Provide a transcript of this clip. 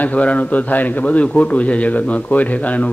આંખવાળાનું તો થાય ને કે બધું ખોટું છે જગતમાં, કોઈ ઠેકાણાનું.